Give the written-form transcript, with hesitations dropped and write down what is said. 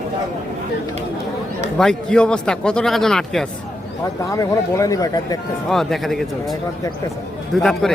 ভাই, কি অবস্থা? কত টাকা জন আটকে আছে? ভাই, দাম এখনো বলেনি ভাই, কাজ দেখতেছে। ও, দেখা দেখে চলছে। এখন দেখতেছে। দুই দাঁত করে।